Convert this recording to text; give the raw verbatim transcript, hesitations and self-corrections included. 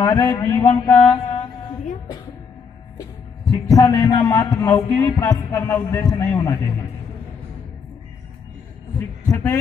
हमारे जीवन का शिक्षा लेना मात्र नौकरी प्राप्त करना उद्देश्य नहीं होना चाहिए। शिक्षते।